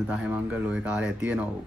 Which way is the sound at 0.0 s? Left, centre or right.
Centre.